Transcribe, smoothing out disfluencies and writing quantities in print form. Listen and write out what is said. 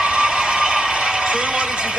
2-1 in.